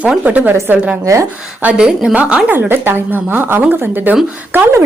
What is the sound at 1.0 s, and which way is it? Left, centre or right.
Speech, right.